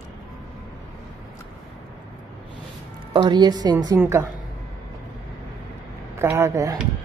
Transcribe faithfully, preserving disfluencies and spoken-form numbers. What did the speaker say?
और ये सेंसिंग का कहा गया।